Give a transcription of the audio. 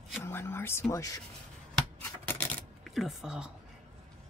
And one more smush. Beautiful.